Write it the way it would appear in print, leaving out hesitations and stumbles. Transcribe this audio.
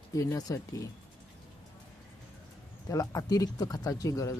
येण्यासाठी त्याला अतिरिक्त खताची गरज.